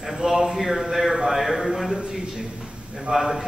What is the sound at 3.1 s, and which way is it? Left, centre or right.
Speech, centre.